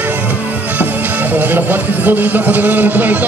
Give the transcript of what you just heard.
Davvero qualche secondo di gioco deve vedere.